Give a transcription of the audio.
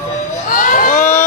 Oh!